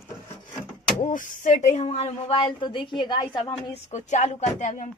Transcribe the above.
ओ set है हमारा mobile. तो देखिए गाइस अब हम इसको चालू करते हैं। अभी हम।